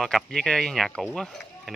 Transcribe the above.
Cặp với cái nhà cũ á.